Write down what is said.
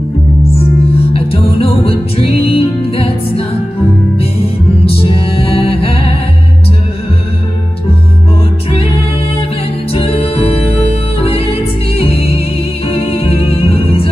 I don't know a dream that's not been shattered or driven to its knees.